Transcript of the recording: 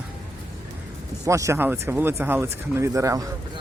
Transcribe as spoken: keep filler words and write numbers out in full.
Площа Галицька, вулиця Галицька, Нові дерева.